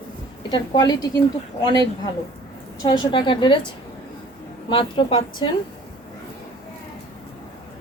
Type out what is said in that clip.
এটার কোয়ালিটি কিন্তু অনেক ভালো। 600 টাকার ড্রেস মাত্র পাচ্ছেন।